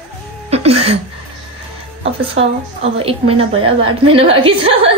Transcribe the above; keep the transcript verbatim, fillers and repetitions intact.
अब छ, अब एक महिना भयो, अब आठ महिना बाँकी छ।